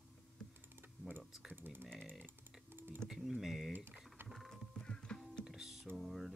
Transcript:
What else could we make? We can make... Get a sword.